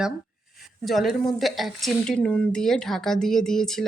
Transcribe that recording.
জলের মধ্যে এক চিমটি নুন দিয়ে ঢাকা দিয়ে দিয়েছিলাম।